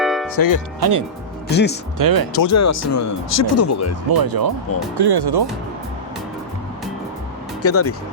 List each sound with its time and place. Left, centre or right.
0.0 s music: centre
0.3 s speech: left
0.8 s speech: right
1.5 s speech: left
2.0 s speech: right
2.3 s speech: left
4.1 s speech: right
7.6 s speech: left